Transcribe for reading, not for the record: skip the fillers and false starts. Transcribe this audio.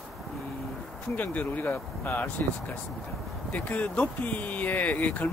이 풍경들을 우리가 알 수 있을 것 같습니다. 근데 그 높이에